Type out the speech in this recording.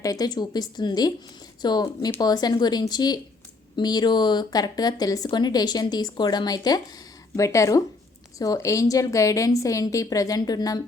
అయితే చూపిస్తుంది. సో మీ పర్సన్ గురించి మీరు కరెక్ట్గా తెలుసుకొని డెసిషన్ తీసుకోవడం అయితే better. So Angel guidance ఏంటి ప్రజెంట్ ఉన్న?